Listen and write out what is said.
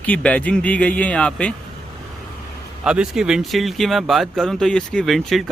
की बैजिंग दी गई है यहाँ पे। अब इसकी विंडशील्ड की मैं बात करूं तो इसकी विंडशील्ड।